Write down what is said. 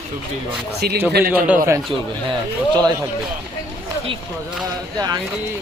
24 ঘন্টা ফ্যান চলবে, হ্যাঁ, চলাই থাকবে। কি আমি।